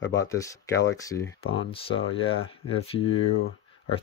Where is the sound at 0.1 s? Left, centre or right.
Centre.